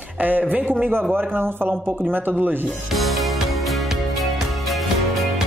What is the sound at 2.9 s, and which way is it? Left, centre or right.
Music, centre.